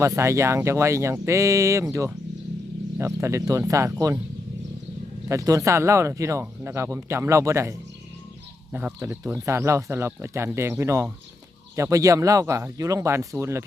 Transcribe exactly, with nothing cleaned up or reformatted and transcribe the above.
ว่าสายยางจากว่าอีหยังเต็มอยู่ นะครับทะเลตวนศาสตร์คน ทะเลตวนศาสตร์เล่านะพี่น้องนะครับ ผมจำเล่าบ่ได้ นะครับทะเลตวนศาสตร์เล่าสำหรับอาจารย์แดงพี่น้อง อยากไปเยี่ยมเล่าก็อยู่โรงพยาบาลศูนย์ละ